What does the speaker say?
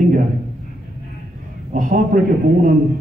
A heartbreaker born on